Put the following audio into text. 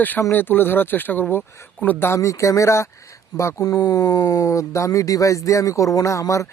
সামনে তুলে ধরার চেষ্টা করব। কোনো দামি ক্যামেরা বা কোনো দামি ডিভাইস দিয়ে আমি করব না। আমার।